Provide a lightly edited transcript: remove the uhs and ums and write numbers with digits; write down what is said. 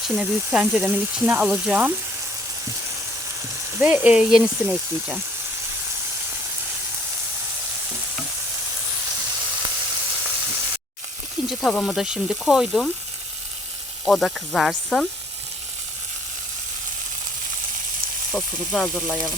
İçine, büyük tenceremin içine alacağım. Ve yenisini ekleyeceğim. İkinci tavamı da şimdi koydum. O da kızarsın. Sosumuzu hazırlayalım.